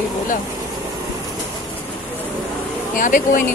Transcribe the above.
बोला। यहाँ पे कोई नहीं।